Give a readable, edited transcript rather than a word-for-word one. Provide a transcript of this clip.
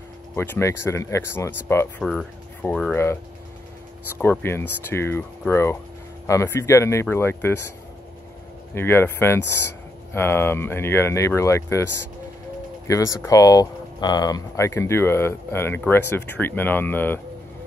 which makes it an excellent spot for scorpions to grow. If you've got a neighbor like this, you've got a fence, and you got a neighbor like this, give us a call. I can do an aggressive treatment on the